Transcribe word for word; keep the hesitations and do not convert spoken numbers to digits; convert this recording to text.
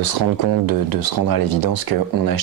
De se rendre compte, de, de se rendre à l'évidence qu'on a